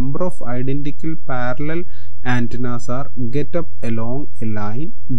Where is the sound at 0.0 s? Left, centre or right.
Right.